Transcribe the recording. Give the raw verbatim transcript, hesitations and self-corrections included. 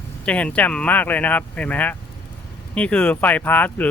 จะเห็นแจ่มมากเลยนะครับ เห็นไหมฮะ นี่คือไฟพาสหรือ